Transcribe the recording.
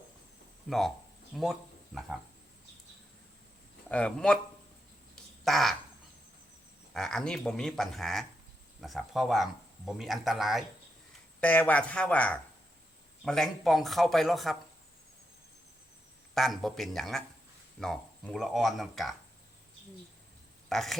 เนาะ มดนะครับ มด ตาก อันนี้บ่มีปัญหานะครับ เพราะว่าบ่มีอันตราย แต่ว่าถ้าว่าแมลงป่องเข้าไปแล้วครับ ต้านบ่เป๋นหยังอะเนาะ หมู่ละอ่อนนั่นกะ ตาเข